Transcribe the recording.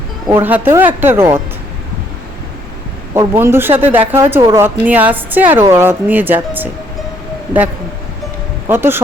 ওর হাতেও একটা রথ। ওর বন্ধুর সাথে দেখা হয়েছে, ও রথ নিয়ে আসছে আর ও রথ নিয়ে যাচ্ছে। দেখো কত।